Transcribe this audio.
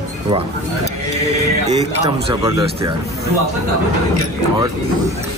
वाह, एकदम ज़बरदस्त यार। और।